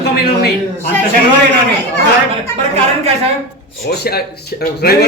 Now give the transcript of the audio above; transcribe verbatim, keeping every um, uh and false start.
कमी येणार नाही, शनिवारी येणार नाही. बरं, कारण काय साहेब? हो, श- श- रविवारी.